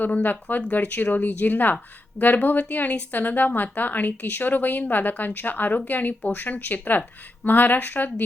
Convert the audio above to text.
करून दाखवत गडचिरोली जिल्हा गर्भवती आणि स्तनदा माता आणि किशोरवयीन बालकांच्या आरोग्य आणि पोषण क्षेत्रात महाराष्ट्रात.